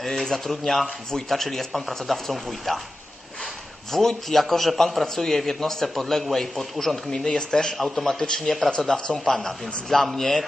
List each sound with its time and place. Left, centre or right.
0.0 s a man's voice: centre
3.9 s a man's voice: centre
8.4 s a man's voice: centre